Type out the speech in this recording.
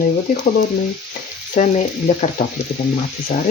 Води холодної. Це ми для картоплі будемо мати зараз.